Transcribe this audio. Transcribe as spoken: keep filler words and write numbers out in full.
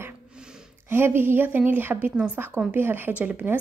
هذه هي ثاني اللي حبيت ننصحكم بها الحاجة البنات.